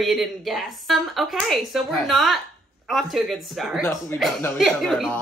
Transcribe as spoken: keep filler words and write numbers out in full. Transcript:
You didn't guess. Um, okay, so we're Okay. not off to a good start. No, we don't know each other at all.